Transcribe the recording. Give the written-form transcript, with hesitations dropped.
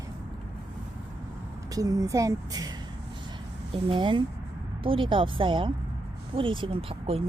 빈센트, 얘는 뿌리가 없어요. 뿌리 지금 받고 있는.